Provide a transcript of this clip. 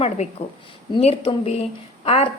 ಮಾಡಬೇಕು. ನೀರು ತುಂಬಿ 6.